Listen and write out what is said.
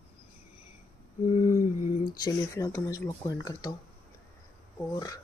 चलिए फिलहाल तो मैं इस ब्लॉग को एंड करता हूँ और।